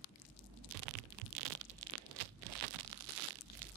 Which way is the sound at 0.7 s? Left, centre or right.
Right.